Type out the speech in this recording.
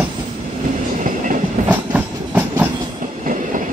(no speech)